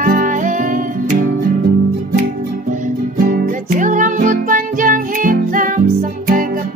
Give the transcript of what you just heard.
Kecil rambut panjang hitam sampai ke.